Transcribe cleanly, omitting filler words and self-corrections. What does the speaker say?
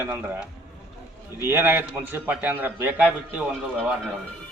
ಏನಂದ್ರೆ ಇದು ಏನಾಗೈತೆ ಮುನ್ಸಿಪಾಲ್ಟಿ ಅಂದ್ರೆ ಬೇಕಾಬಿಟ್ಟಿ ಒಂದು ವ್ಯವಹಾರ ನಡೆದೈತಿ.